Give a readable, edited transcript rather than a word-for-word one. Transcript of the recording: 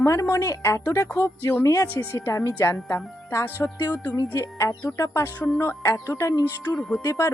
তোমার মনে এতটা ক্ষোভ জমে আছে সেটা আমি জানতাম, তা সত্ত্বেও তুমি যে এতটা পাষণ্ড, এতটা নিষ্ঠুর হতে পারো।